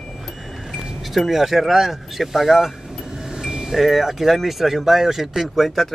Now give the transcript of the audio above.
Esta unidad cerrada, se paga, aquí la administración va de 250 a